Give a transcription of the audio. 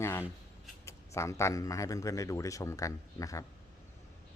งาน 3 ตันมาให้เพื่อนๆได้ดูได้ชมกันนะครับ